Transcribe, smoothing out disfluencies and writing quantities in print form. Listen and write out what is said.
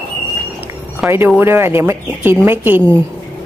คอยดูด้วย เดี๋ยวไม่กินไม่กิน